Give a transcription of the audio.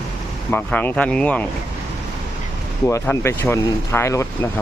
บางครั้งท่านง่วง กลัวท่านไปชนท้ายรถนะครับ